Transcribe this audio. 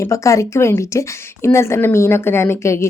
അപ്പോൾ കറിക്ക് വേണ്ടിയിട്ട് ഇന്നലെ തന്നെ മീനൊക്കെ ഞാൻ കഴുകി.